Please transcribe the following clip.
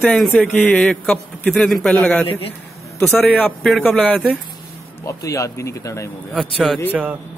हैं इनसे कि ये कब, कितने दिन पहले लगाए थे। तो सर ये आप पेड़ कब लगाए थे? अब तो याद भी नहीं कितना टाइम हो गया। अच्छा।